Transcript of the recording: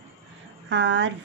R.